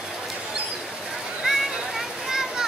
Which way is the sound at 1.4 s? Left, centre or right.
Centre.